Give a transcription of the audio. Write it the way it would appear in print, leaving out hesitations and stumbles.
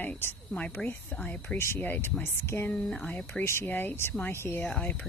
My breath, I appreciate my skin, I appreciate my hair, I appreciate.